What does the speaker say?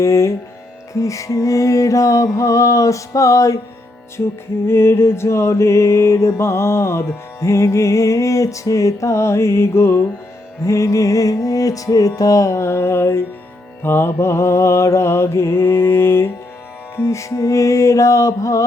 কিসের আভাস পাই, চোখের জলের বাঁধ ভেঙেছে তাই গো, ভেঙেছে তাই। পাবার আগে কিসের আভাস।